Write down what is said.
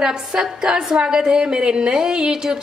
आप सबका स्वागत है मेरे नए YouTube।